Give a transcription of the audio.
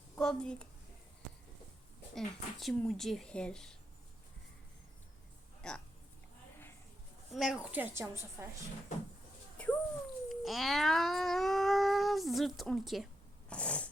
Goblin. Evet, iki mücevher. Ya. Mega kutu açacağım bu sefer. Zırt 12.